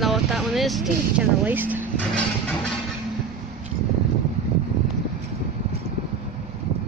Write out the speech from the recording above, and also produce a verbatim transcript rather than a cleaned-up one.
Know what that one is. I think it's general waste.